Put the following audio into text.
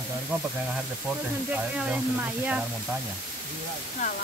Porque van a hacer deportes, a ver, escalar montaña.